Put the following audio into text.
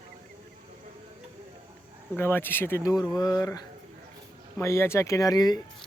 गव्हाची शेती दूरवर, मैयाच्या किनारी.